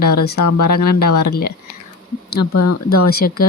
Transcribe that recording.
ഉണ്ടാവാറ്, സാമ്പാർ അങ്ങനെ ഉണ്ടാവാറില്ല. അപ്പോൾ ദോശയൊക്കെ.